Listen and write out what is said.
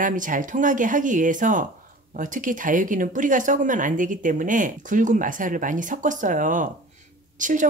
바람이 잘 통하게 하기 위해서 특히 다육이는 뿌리가 썩으면 안 되기 때문에 굵은 마사를 많이 섞었어요. 7